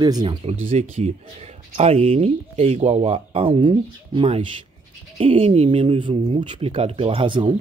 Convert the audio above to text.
Exemplo, dizer que AN é igual a A1 mais n menos 1 multiplicado pela razão.